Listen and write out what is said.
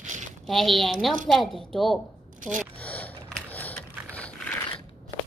He had no plans at all.